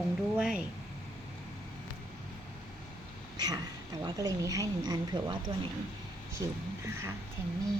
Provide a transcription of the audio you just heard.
งด้วย ค่ะ แต่ว่าก็เลยมีให้หนึ่งอันเผื่อว่าตัวไหน หิวนะคะเทมมี่